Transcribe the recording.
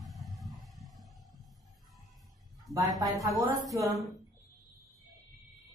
By Pythagoras theorem.